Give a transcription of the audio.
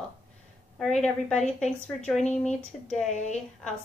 All right, everybody, thanks for joining me today. I'll